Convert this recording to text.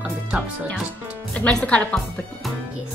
On the top, so it makes the color pop a bit more. Yes.